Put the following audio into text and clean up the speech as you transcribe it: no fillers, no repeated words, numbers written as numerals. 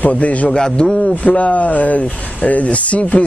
Poder jogar dupla, simples.